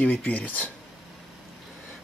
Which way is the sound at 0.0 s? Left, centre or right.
Centre.